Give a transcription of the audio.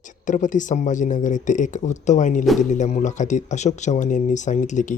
छत्रपती संभाजीनगर येथे एका वृत्तवाहिनीला दिलेल्या मुलाखतीत अशोक चव्हाण यांनी सांगितले की.